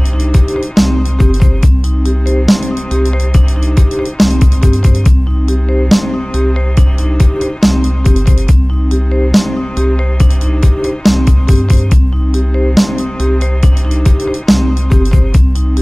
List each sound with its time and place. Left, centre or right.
0.3 s music: centre